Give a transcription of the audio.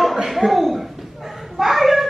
Move. Mario.